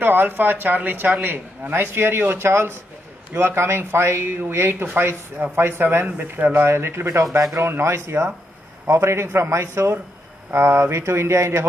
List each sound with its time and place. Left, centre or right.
0.0 s a man's voice: right
6.0 s speech: right
6.6 s a man's voice: right